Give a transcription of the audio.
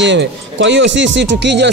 Kwa hiyo sisi tukija.